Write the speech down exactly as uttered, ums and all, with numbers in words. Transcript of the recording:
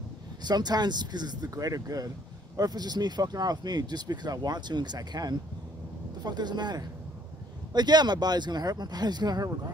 Sometimes it's because it's the greater good. Or if it's just me fucking around with me just because I want to and because I can, the fuck doesn't matter. Like, yeah, my body's gonna hurt. My body's gonna hurt regardless.